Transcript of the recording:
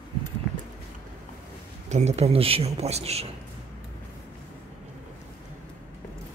Там, напевно, ще опасніше.